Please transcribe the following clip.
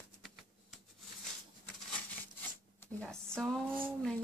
We got so many.